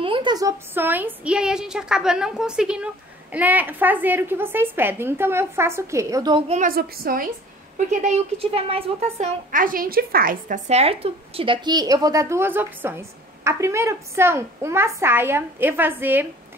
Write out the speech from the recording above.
Muitas opções e aí a gente acaba não conseguindo, né, fazer o que vocês pedem. Então, eu faço o quê? Eu dou algumas opções, porque daí o que tiver mais votação a gente faz, tá certo? Daqui eu vou dar duas opções. A primeira opção, uma saia evasê.